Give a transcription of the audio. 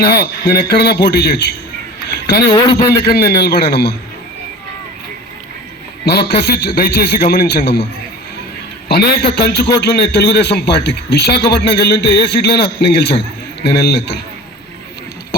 నేను ఎక్కడైనా పోటీ చేయొచ్చు, కానీ ఓడిపోయింది ఇక్కడ నేను నిలబడానమ్మా. నాలో కసి దయచేసి గమనించండి అమ్మా. అనేక కంచుకోట్లు ఉన్నాయి తెలుగుదేశం పార్టీకి. విశాఖపట్నం వెళ్ళుంటే ఏ సీట్లైనా నేను గెలిచాను, నేను వెళ్ళలేదు.